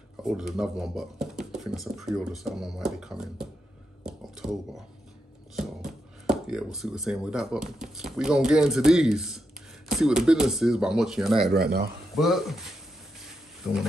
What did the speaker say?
I ordered another one, but I think that's a pre-order, so that one might be coming October. So yeah, we'll see what's saying with that. But we gonna get into these, see what the business is. But I'm watching United right now. But don't want